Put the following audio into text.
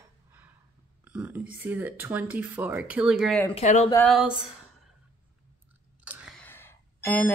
You see the 24 kilogram kettlebells. And